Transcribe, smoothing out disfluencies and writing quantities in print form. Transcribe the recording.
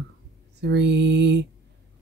3.